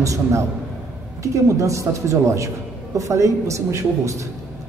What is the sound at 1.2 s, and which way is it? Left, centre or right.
A woman's voice, right.